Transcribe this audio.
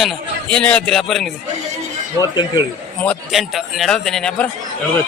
ಏನು ಹೇಳ್ತೀರಿ ವ್ಯಾಪಾರ ಏನಿದೆ? 38 ಹೇಳಿ. 38. ನಡೆದತ್ತೇನೆ ವ್ಯಾಪಾರ?